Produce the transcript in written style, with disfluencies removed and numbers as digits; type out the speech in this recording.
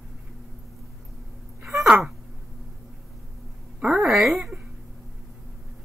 Huh. Alright.